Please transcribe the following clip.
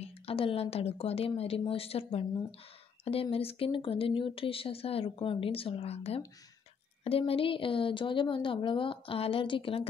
அதெல்லாம் தடுக்கும். அதே மாதிரி மாய்ஸ்சர் பண்ணும். அதே மாதிரி ஸ்கின்னுக்கு வந்து நியூட்ரிஷஸாக இருக்கும் அப்படின்னு சொல்கிறாங்க. அதே மாதிரி ஜோஜோபா வந்து அவ்வளோவா அலர்ஜிக்கெல்லாம்.